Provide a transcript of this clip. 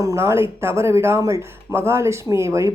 நாளை தவற விடாமல் மகாலட்சுமியை.